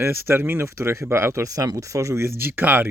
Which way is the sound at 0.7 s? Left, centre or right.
Right.